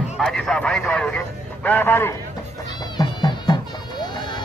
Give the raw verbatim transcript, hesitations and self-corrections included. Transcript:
हाजी साहब भाई जो आयोगे मेहरबानी।